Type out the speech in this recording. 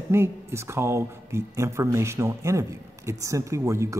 Technique is called the informational interview. It's simply where you go.